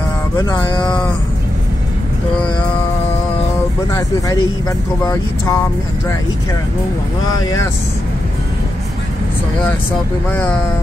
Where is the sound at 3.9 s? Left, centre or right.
Centre.